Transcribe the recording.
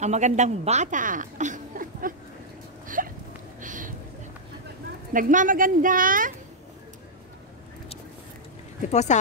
Ang magandang bata. Nagmamaganda. Ito po sa